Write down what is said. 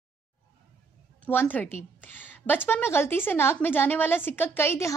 130। बचपन में गलती से नाक में जाने वाला सिक्का कई।